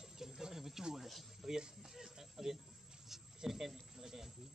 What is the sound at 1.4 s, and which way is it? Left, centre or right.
Music, right.